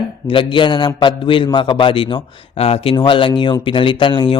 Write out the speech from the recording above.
Nilagyan na ng padwheel mga kabady, no? Kinuha lang yung, pinalitan lang yung